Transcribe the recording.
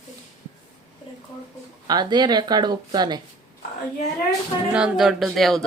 Record book. ಅದೇ record book ತಾನೆ? ಎರಡು ಕಡೆ. ಇನ್ನೊಂದು ದೊಡ್ಡದು ಯಾವುದು?